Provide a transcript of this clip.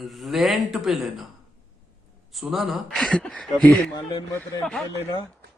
Rent पे लेना, सुना ना? कभी हिमालयन मत रेंट पे लेना।